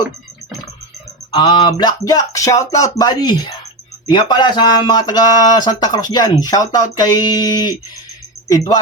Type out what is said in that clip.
Blackjack, shout out, buddy. Ingat pala sa mga taga Santa Cruz dyan. Shout out kay Eduardo.